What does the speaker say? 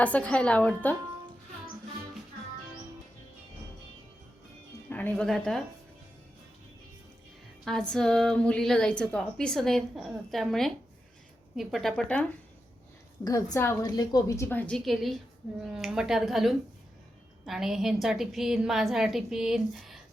असं खायला आवडतं. आणि बघा आता आज मुलीला जायचं होतं ऑफिस नाही, त्यामुळे मी पटापटा घरचं आवरले, कोबीची भाजी केली मटार घालून, आणि ह्यांचा टिफिन, माझा टिफिन.